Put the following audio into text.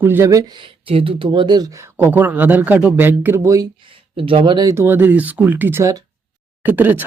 যাবে, যেহেতু তোমাদের কখন আধার কার্ড ও ব্যাংকের বই জমা নেয় তোমাদের স্কুল টিচার। ক্ষেত্রে।